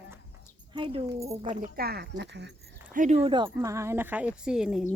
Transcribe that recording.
ให้ดูบรรยากาศนะคะ ให้ดูดอกไม้นะคะ FC นี่